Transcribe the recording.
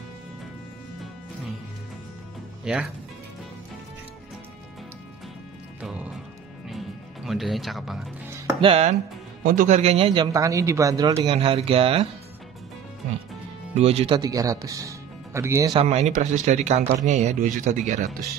Nih. Ya. Tuh, nih modelnya cakep banget. Dan untuk harganya jam tangan ini dibanderol dengan harga nih 2.300.000. Harganya sama, ini price list dari kantornya ya, 2.300.000.